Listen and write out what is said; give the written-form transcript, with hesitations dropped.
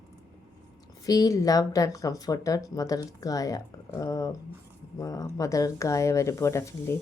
Feel loved and comforted, Mother Gaia. Mother Gaia വരുമ്പോൾ definitely.